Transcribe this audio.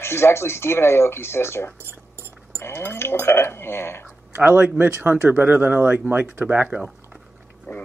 She's actually Stephen Aoki's sister. Okay. Yeah. I like Mitch Hunter better than I like Mike Tobacco.